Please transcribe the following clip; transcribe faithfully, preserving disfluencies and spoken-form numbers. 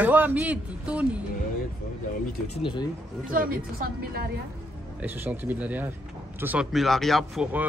Eo amidy tony. Amidy ohatrinona zao io? Io zao amidy soixante mille ariary. Ay, soixante mille ariary. soixante mille ariary pour.